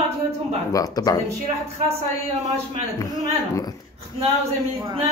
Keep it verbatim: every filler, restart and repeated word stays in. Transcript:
بعض. بعض، طبعا. ماشي راحت خاصة، هي ماهاش معنا، toujours معنا، أختنا وزميلتنا.